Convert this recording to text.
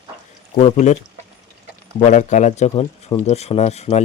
কুমড়ো ফুলের বড়ার কালার যখন সুন্দর সোনালি।